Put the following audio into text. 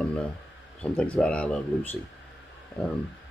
On some things about I Love Lucy.